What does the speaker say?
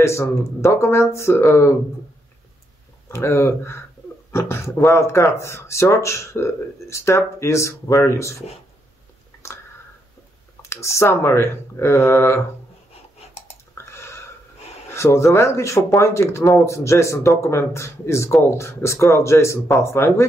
JSON document, wildcard search step is very useful. Summary. So the language for pointing to nodes in JSON document is called SQL JSONPath language.